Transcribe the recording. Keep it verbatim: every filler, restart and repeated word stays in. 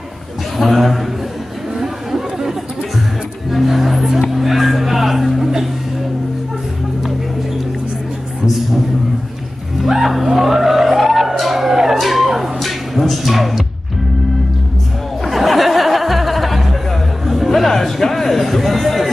Äh.